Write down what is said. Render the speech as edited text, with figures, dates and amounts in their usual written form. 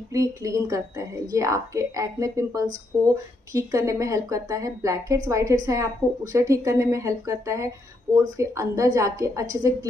Deeply clean करता है। ये आपके एक्ने पिंपल्स को ठीक करने में हेल्प करता है, black heads white heads हैं आपको उसे ठीक करने में हेल्प करता है, पोर्स के अंदर जाके अच्छे से।